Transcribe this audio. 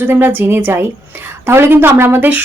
যদি আমরা জেনে যাই, তাহলে কিন্তু আমরা আমাদের